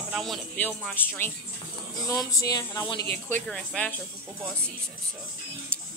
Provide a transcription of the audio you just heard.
But I want to build my strength. You know what I'm saying? And I want to get quicker and faster for football season. So.